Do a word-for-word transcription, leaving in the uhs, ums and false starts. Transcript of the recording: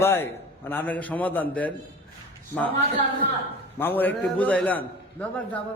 ভাই, মানে আপনাকে সমাধান দেন, মা- মামুর একটু বুঝাইলাম। নামাজ।